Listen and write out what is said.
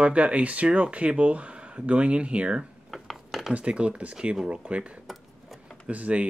I've got a serial cable going in here. Let's take a look at this cable real quick. This is a